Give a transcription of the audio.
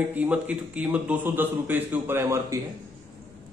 कीमत की तो कीमत 210 रुपये इसके ऊपर MRP है।